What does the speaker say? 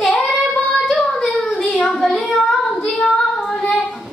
तेरे बाझों दिल दियां गलियां होंदियां ने।